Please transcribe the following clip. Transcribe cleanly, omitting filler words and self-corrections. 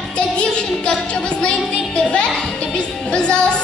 Ця дівчинка, щоб знайти тебе, тобі би зараз.